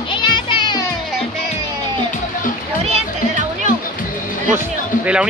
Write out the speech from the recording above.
Ella es de Oriente, de la Unión. De la Unión.